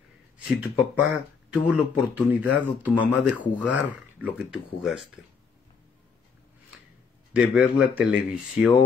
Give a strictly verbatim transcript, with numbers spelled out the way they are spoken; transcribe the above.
Si tu papá tuvo la oportunidad o tu mamá de jugar lo que tú jugaste, de ver la televisión.